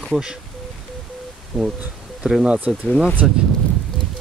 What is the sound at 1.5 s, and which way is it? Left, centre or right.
Speech, centre.